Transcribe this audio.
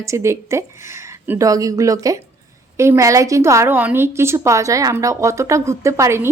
দেখতে ডগিগুলোকে। এই মেলায় কিন্তু আরও অনেক কিছু পাওয়া যায়, আমরা অতটা ঘুরতে পারিনি।